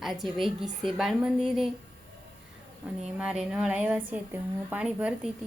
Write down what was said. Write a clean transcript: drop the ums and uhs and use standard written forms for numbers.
આજે વહી ગઈ છે બાળ મંદિરે અને મારે નળ આવ્યા છે તો હું પાણી ભરતી હતી.